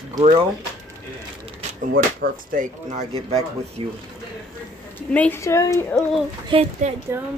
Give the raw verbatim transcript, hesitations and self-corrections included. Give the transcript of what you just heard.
Grill. And what a perfect steak. And I'll get back with you. Make sure you hit that down.